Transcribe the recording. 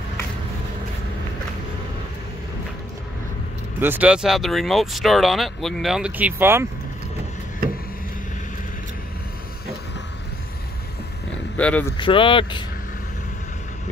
This does have the remote start on it, looking down the key fob. And bed of the truck.